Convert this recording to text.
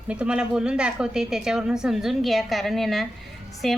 मी तुम्हाला बोलून दाखवते, त्याच्यावरून समजून घ्या, कारण आहे ना सेम.